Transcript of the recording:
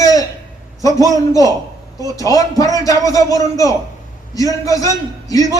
보는 거, 또 전파를 잡아서 보는 거, 이런 것은 일본.